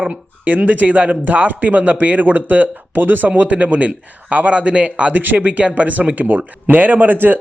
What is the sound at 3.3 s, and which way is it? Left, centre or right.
A man's voice, right.